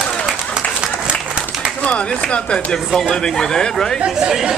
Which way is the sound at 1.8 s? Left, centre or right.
Left.